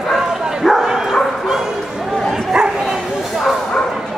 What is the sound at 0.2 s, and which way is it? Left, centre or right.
Bow-wow, centre.